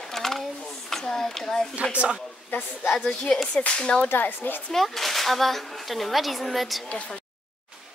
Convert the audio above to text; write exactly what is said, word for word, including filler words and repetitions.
Eins, zwei, drei, vier. Das, also hier ist jetzt genau da ist nichts mehr, aber dann nehmen wir diesen mit. Der voll.